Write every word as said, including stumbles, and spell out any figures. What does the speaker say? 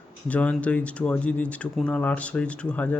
Jayanta is to Ajit is to Kunal আটশো is to হাজার।